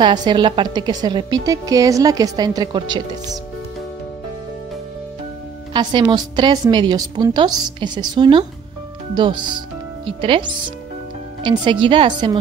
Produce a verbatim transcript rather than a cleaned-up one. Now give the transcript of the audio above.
A hacer la parte que se repite, que es la que está entre corchetes. Hacemos tres medios puntos, ese es uno, dos y tres. Enseguida hacemos